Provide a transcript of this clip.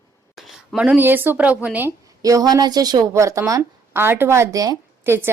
म्हणून येसू प्रभूने योहानाचे शुभवर्तमान 8वा अध्याय त्याच्या.